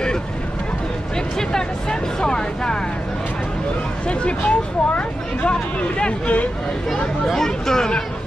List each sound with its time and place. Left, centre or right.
1.5 s vehicle: centre
4.1 s speech: left
7.2 s speech: centre